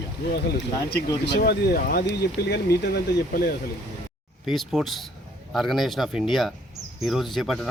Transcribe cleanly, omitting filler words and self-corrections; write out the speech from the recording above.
అసలు లాంచింగ్ రోజు విషయం అది ఆది చెప్పింది కానీ మిగతాదంతా చెప్పలేదు అసలు. P sports organisation of India ఈరోజు చేపట్టిన.